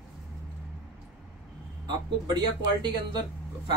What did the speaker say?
आपको बढ़िया क्वालिटी के अंदर।